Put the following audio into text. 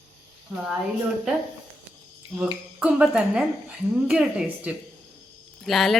വായിലോട്ട് വെക്കുമ്പോൾ തന്നെ ഭയങ്കര ടേസ്റ്റ്. ലാല.